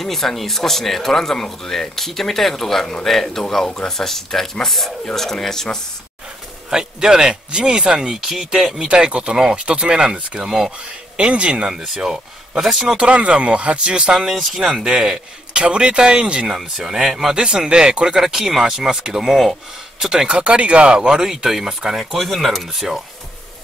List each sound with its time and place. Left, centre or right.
0.0 s speech: centre
6.7 s a man's voice: centre
10.4 s speech: centre
11.1 s a man's voice: right
11.7 s speech: centre
13.0 s a man's voice: right
14.1 s speech: centre
14.8 s a man's voice: centre
16.4 s speech: centre
17.4 s speech: centre
20.2 s a man's voice: right
21.1 s speech: centre